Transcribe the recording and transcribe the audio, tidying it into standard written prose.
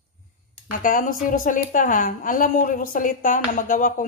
Nakaano si Rosalita ha? Alam mo Rosalita na magawa ko.